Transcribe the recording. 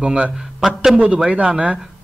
19 வயதான